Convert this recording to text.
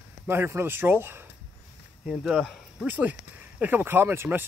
I'm out here for another stroll, and recently had a couple comments or messages.